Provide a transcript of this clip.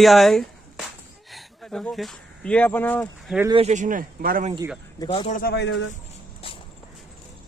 है। ये अपना रेलवे स्टेशन है बाराबंकी का। दिखाओ थोड़ा सा भाई इधर उधर।